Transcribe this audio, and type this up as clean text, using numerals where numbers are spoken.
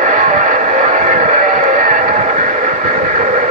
All right, 400, quit all of that.